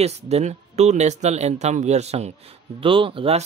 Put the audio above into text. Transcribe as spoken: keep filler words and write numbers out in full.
इस दिन two national anthem were sung, दो राष्ट्र।